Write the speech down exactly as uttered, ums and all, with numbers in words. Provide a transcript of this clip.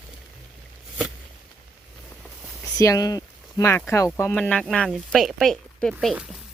เสียงหมากเข้าเพราะมันนักน้ำอยู่เป๊ะเป๊ะเป๊ะเป๊ะ.